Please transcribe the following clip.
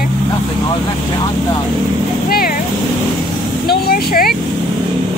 Nothing. I left it undone. Where? No more shirt?